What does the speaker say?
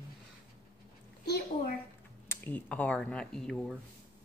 Eeyore. E-R, not Eeyore.